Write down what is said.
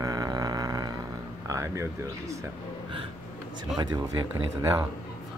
Ai, meu Deus do céu. Você não vai devolver a caneta dela?